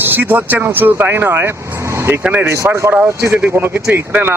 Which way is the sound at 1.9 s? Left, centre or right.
Right.